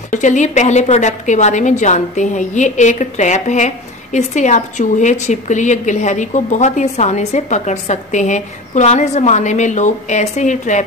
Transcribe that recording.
तो चलिए पहले प्रोडक्ट के बारे में जानते हैं। ये एक ट्रैप है। इससे आप चूहे, छिपकली या गिलहरी को बहुत ही आसानी से पकड़ सकते हैं। पुराने ज़माने में लोग ऐसे ही ट्रैप